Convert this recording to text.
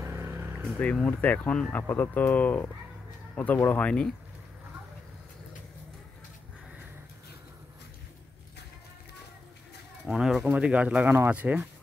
কিন্তু এই মুহূর্তে এখন আপাতত অত বড় হয়নি। অনেক রকমেরই গাছ লাগানো আছে।